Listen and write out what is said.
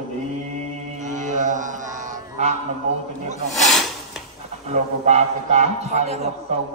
អនុមោទនាក្នុងលោកឧបាសិកាឆៃរស់សូម។